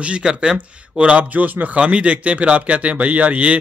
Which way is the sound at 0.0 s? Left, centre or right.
Centre.